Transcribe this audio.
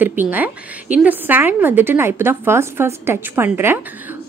பார்த்துருப்பீங்க. இந்த சாண்ட் வந்துட்டு நான் இப்போ தான் ஃபர்ஸ்ட் டச் பண்ணுறேன்.